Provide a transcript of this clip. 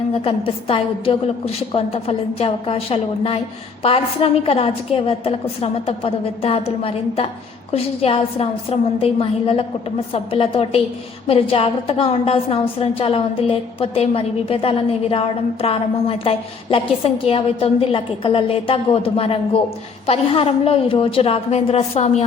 కనిపిస్తాయి. ఉద్యోగుల కృషి కొంత ఫలించే అవకాశాలు ఉన్నాయి. పారిశ్రామిక రాజకీయవేత్తలకు శ్రమ తప్పదు. విద్యార్థులు మరింత కృషి చేయాల్సిన అవసరం ఉంది. మహిళల కుటుంబ సభ్యులతోటి మీరు జాగ్రత్తగా ఉండాల్సిన అవసరం చాలా ఉంది. లేకపోతే మరి విభేదాలు అనేవి రావడం ప్రారంభమవుతాయి. లక్కీ సంఖ్య 59, లక్కీ కలర్ లేత గోధుమ రంగు. పరిహారంలో ఈరోజు రాఘవేంద్ర స్వామి.